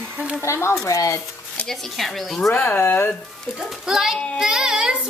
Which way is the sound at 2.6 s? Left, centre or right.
Left.